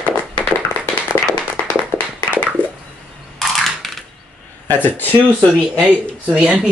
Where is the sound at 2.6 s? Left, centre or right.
Left.